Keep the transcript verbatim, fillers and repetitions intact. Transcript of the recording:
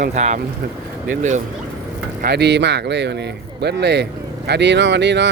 คำถาม เดี๋ยวลืม ขายดีมากเลยวันนี้ เบิดเลย ขายดีเนาะวันนี้เนาะ.